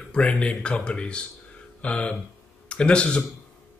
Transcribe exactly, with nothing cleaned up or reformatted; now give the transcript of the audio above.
brand name companies. Um, and this is a